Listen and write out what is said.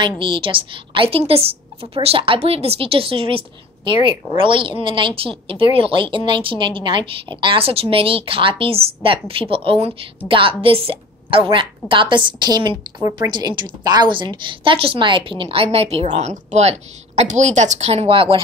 VHS. I think this, for person, I believe this VHS was released very early in the very late in 1999, and as such, many copies that people owned got this came and were printed in 2000. That's just my opinion. I might be wrong, but I believe that's kind of what